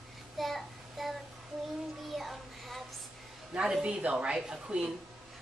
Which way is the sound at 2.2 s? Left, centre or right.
Centre.